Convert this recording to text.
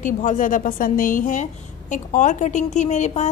बहुत ज़्यादा पसंद नहीं है। एक और कटिंग थी मेरे पास।